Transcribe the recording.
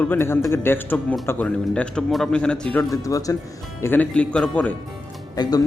করবেন, এখান থেকে ডেস্কটপ মোডটা করে নেবেন। ডেস্কটপ মোড আপনি এখানে 3 ডট দেখতে পাচ্ছেন, এখানে ক্লিক করার পরে একদম।